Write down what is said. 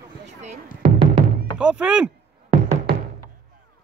Komm, Finn!